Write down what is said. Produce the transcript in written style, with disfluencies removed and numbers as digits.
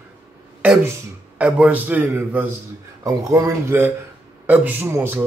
EBSU, Ebonyi State University. I'm coming there. EBSU must.